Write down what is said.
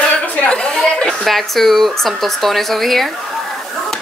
Back to some tostones over here.